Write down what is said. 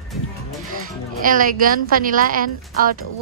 Elegant Vanilla and Oud.